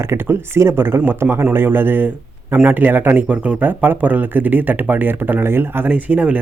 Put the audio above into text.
மார்க்கெட்டுக்குள் சீன பொருட்கள் மொத்தமாக நுழையுள்ளது. நம் நாட்டில் எலக்ட்ரானிக் பொருட்கள் உட்பட பல பொருட்களுக்கு திடீர் தட்டுப்பாடு ஏற்பட்ட நிலையில் அதனை சீனாவில்.